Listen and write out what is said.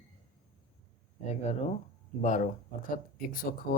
11, 12, অর্থাৎ এক্স অক্ষ।